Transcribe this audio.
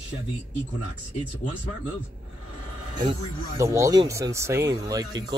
Chevy Equinox. It's one smart move. And the volume's insane. Like, it goes.